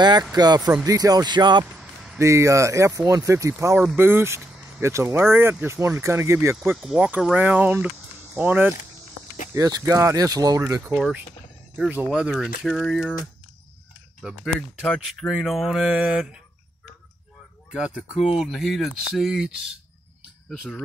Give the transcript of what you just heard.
Back from Detail Shop, the F-150 PowerBoost. It's a Lariat. Just wanted to kind of give you a quick walk around on it. It's loaded, of course. Here's the leather interior, the big touchscreen on it. Got the cooled and heated seats. This is